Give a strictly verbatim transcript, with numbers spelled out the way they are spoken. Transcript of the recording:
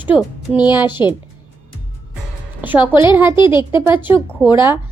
নিয়ে আসেন। সকলের হাতেই দেখতে পাচ্ছ ঘোড়া।